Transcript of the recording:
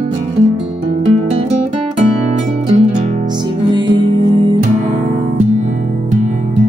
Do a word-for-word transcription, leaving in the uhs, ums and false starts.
Si, bémol.